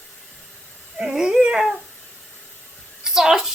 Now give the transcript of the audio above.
Nie. Coś.